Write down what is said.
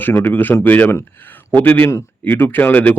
Notification পেয়ে যাবেন। প্রতিদিন ইউটিউব চ্যানেলে দেখুন।